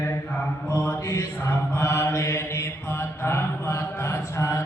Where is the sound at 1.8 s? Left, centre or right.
Left.